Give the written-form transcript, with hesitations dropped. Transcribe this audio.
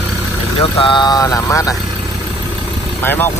Nước làm mát này. Máy móc.